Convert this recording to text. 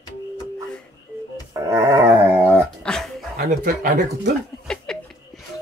안 했거든?